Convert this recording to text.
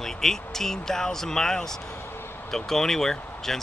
Only 18,000 miles. Don't go anywhere. Jen's.